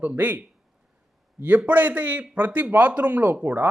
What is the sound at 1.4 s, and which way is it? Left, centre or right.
A man's voice, right.